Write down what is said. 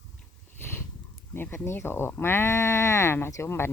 แม่พันนี้ก็ออกมา มาชมบรร